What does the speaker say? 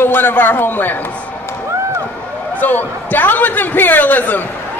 One of our homelands. So down with imperialism.